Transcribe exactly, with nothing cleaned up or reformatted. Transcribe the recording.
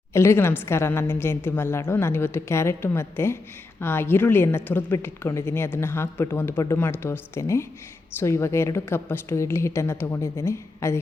ಎಲ್ರಿಗೂ ನಮಸ್ಕಾರ, ನಾನು ನಿಮ್ಮ ಜಯಂತಿ ಮಲ್ನಾಡು. ನಾನಿವತ್ತು ಕ್ಯಾರೆಟು ಮತ್ತು ಈರುಳ್ಳಿಯನ್ನು ತುರಿದ್ಬಿಟ್ಟು ಇಟ್ಕೊಂಡಿದ್ದೀನಿ. ಅದನ್ನು ಹಾಕ್ಬಿಟ್ಟು ಒಂದು ಪಡ್ಡು ಮಾಡಿ ತೋರಿಸ್ತೀನಿ. ಸೊ ಇವಾಗ ಎರಡು ಕಪ್ಪಷ್ಟು ಇಡ್ಲಿ ಹಿಟ್ಟನ್ನು ತೊಗೊಂಡಿದ್ದೀನಿ. ಅದಕ್ಕೆ.